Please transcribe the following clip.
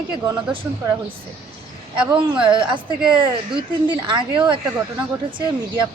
গণধর্ষণ করা হয়েছে এবং আজ থেকে 2-3 দিন আগেও একটা ঘটনা ঘটেছে মিডিয়া।